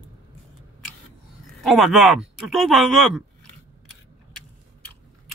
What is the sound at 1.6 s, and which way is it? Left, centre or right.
Speech, centre.